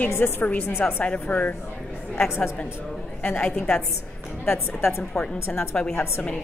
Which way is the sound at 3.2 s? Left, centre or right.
Left.